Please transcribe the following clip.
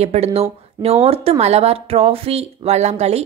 അറിയപ്പെടുന്നു. North Malabar trophy വള്ളംകളി.